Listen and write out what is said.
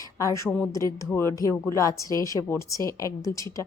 আর সমুদ্রের ঢেউগুলো আছড়ে এসে পড়ছে, এক দু ছিটা।